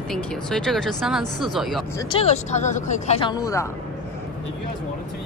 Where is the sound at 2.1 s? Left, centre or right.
Centre.